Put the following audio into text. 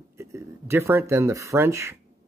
Different than the French.